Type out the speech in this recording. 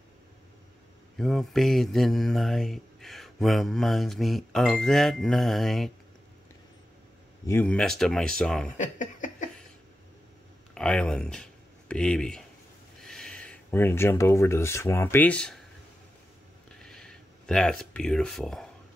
You're bathed in light reminds me of that night. You messed up my song. Island, baby. We're going to jump over to the Swampies. That's beautiful.